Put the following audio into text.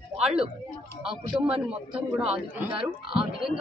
వాళ్ళు ఆ కుటుంబాన్ని మొత్తం కూడా ఆదుకుంటారు. ఆ విధంగా.